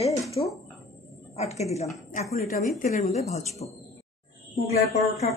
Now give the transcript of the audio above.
একটু আটকে দিলাম। এখন এটা আমি তেলের মধ্যে ভাজবো। মোগলাই পরোটা।